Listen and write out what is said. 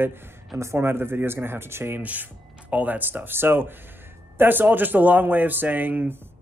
And the format of the video is going to have to change, all that stuff. So that's all just a long way of saying